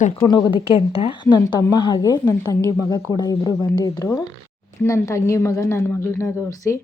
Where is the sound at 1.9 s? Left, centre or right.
Left.